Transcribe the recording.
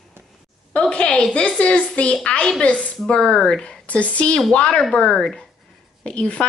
Okay, this is the ibis bird. It's a sea water bird that you find.